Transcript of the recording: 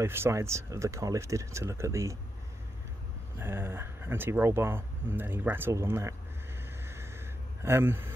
Both sides of the car lifted to look at the anti-roll bar and any rattles on that.